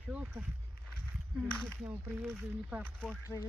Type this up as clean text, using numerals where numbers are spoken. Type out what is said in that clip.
Пчелка. К ихнему приезду не пообкошивает.